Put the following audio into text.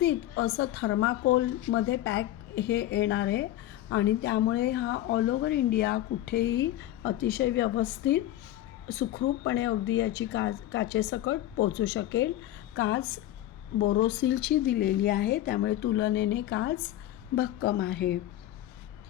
असं थर्माकोलमध्ये पॅक हे येणार आहे आणि त्यामुळे हा ऑल ओव्हर इंडिया कुठेही अतिशय व्यवस्थित सुखरूपपणे अगदी याची काचेसकट पोचू शकेल. काच बोरोसिलची दिलेली आहे, त्यामुळे तुलनेने काच भक्कम आहे.